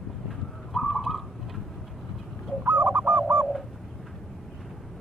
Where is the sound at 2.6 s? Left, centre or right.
Right.